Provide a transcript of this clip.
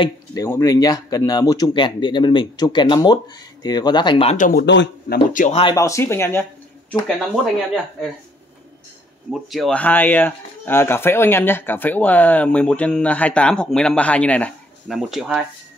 Để ủng hộ bên mình nhá. Cần mua chung kèn điện cho bên mình, chung kèn 51 thì có giá thành bán cho một đôi là 1,2 triệu bao ship anh em nhé. Chung kèn 51 anh em nhé. Đây. 1,2 triệu cả phễu anh em nhé, cả phễu 11 x 28 hoặc 15 32 như này này là 1,2 triệu.